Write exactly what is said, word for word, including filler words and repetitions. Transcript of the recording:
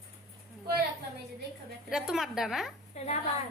কই রাখলাম, এই যে দেখো। এটা তোমার ডানা। রাবার।